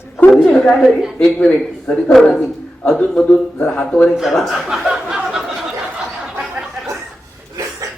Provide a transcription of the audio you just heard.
खूप चिडका तरी. एक मिनिट सरिता वहिनी, अधून मधून जर हातवरे करा.